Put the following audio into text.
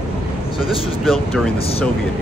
So this was built during the Soviet